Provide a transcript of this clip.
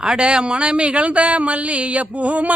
அட மனமிகழ்ந்த மல்லிய பூ.